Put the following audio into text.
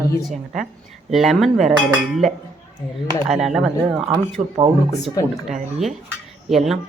என்கிட்ட லெமன் வேறு அதில் இல்லை. அதனால் வந்து ஆம்ச்சூர் பவுடர் கொஞ்சம் போட்டுக்கிட்டேன். அதுலேயே எல்லாம்.